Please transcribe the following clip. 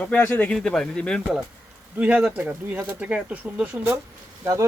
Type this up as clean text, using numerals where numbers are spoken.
শপে আসে দেখে নিতে পারেন। এই যে মেরুন কালার 2000 টাকা, 2000 টাকা এত সুন্দর সুন্দর গাদোয়াল।